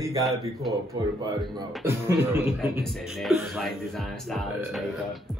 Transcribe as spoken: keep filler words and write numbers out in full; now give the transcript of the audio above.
He gotta be called Porta Potty Mouth. That bitch said nails, lighting design, stylist, makeup.